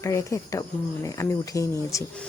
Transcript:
রেখে একটা মানে আমি উঠিয়ে নিয়েছি।